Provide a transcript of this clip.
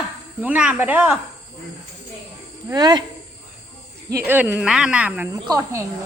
หนูน้ำไปเด้อ เฮ้ย ยี่เอิ้นหน้าน้ำนั่นมันก็แห้ง